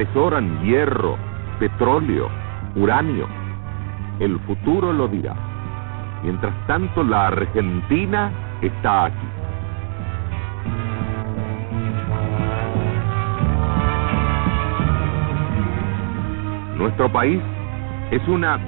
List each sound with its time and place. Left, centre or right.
0.0 s speech: left
6.2 s speech: left
10.6 s music: left
18.1 s speech: left